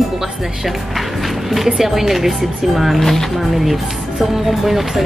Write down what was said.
Bukas na siya. Hindi kasi ako yung nag-receive, si Mami. Mami Lips. So, kung binuksan